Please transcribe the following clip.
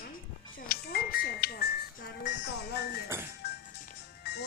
Server, server, baru tolol ya.